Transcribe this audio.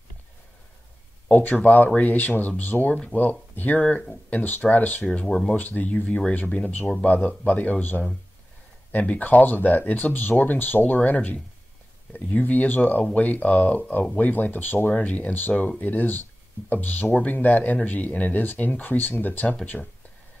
Ultraviolet radiation was absorbed. Well, here in the stratosphere is where most of the UV rays are being absorbed by the ozone. And because of that, it's absorbing solar energy. UV is a wavelength of solar energy, and so it is absorbing that energy and it is increasing the temperature.